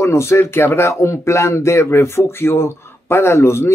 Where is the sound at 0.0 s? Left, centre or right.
Left.